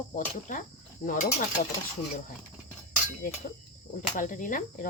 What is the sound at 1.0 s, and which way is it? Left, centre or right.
Speech, left.